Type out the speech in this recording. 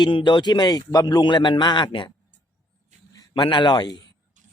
นโดยที่ไม่บำรุงอะไรมันมากเนี่ย มันอร่อย